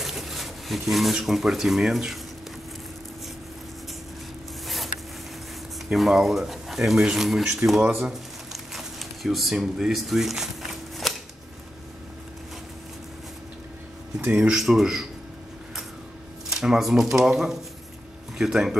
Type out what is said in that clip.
Aqui imensos compartimentos. E a mala é mesmo muito estilosa. Aqui o símbolo da Eastwick. E tem o estojo. É mais uma prova que eu tenho.